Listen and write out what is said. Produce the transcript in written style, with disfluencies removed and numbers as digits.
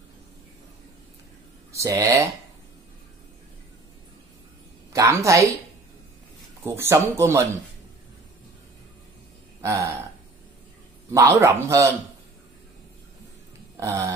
sẽ cảm thấy cuộc sống của mình mở rộng hơn.